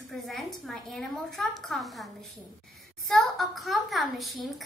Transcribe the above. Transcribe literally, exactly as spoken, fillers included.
Present my animal trap compound machine. So a compound machine